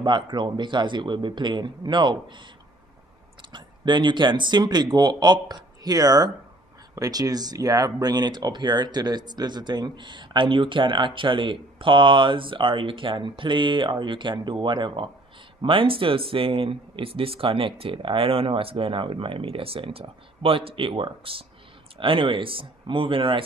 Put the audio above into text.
Background because it will be playing now. Then you can simply go up here, which is, yeah, bringing it up here to this thing, and you can actually pause, or you can play, or you can do whatever. Mine's still saying it's disconnected. I don't know what's going on with my media center, but it works. Anyways, moving right.